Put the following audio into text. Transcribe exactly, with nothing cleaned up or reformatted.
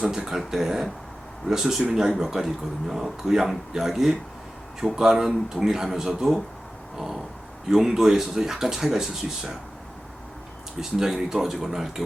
선택할 때 우리가 쓸 수 있는 약이 몇 가지 있거든요. 그 약, 약이 효과는 동일하면서도 어, 용도에 있어서 약간 차이가 있을 수 있어요. 신장 기능이 떨어지거나 할 경우.